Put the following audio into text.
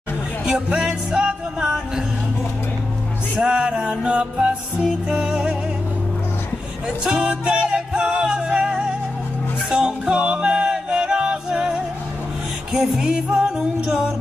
Io penso domani saranno appassite e tutte le cose son come le rose che vivono un giorno.